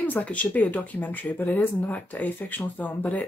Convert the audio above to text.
Seems like it should be a documentary, but it is in fact a fictional film, but it